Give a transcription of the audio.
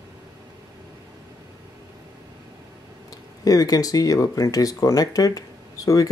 Here we can see our printer is connected. So we